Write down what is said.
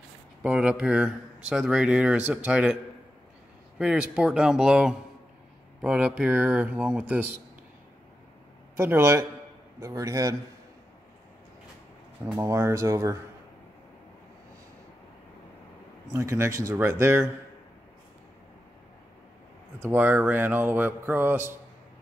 Brought it up here, beside the radiator, zip tied it. Radiator support down below. Brought it up here along with this fender light that we already had. Turn my wires over. My connections are right there. The wire ran all the way up across.